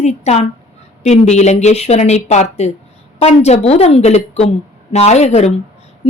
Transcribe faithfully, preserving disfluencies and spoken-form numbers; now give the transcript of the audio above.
சிரித்தான். பின்பு இலங்கேஸ்வரனை பார்த்து, பஞ்சபூதங்களுக்கும் நாயகரும்.